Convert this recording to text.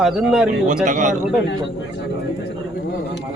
ಅದನ್ನ ಚೆಕ್ ಮಾಡಿಬಿಟ್ಟು ರಿಪೋರ್ಟ್.